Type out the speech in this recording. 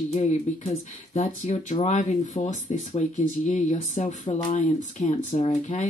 You, because that's your driving force this week, is you, your self-reliance, Cancer, okay?